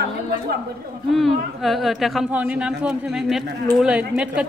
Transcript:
เออแต่คำพองนี่น้ำท่วมใช่ไหมเม็ดรู้เลยเม็ดก็